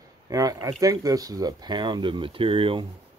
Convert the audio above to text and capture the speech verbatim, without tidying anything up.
Now, I think this is a pound of material.